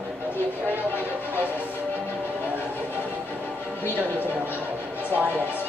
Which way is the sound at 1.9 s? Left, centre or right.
Right.